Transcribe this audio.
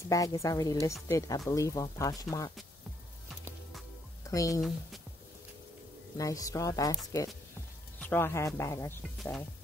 Bag is already listed, I believe, on Poshmark. Clean, nice straw basket, straw handbag, I should say.